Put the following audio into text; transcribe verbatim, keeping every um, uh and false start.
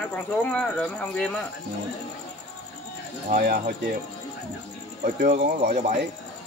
Con xuống á rồi mấy ông game á. Ừ. Hồi, hồi chiều, hồi trưa con có gọi cho Bảy.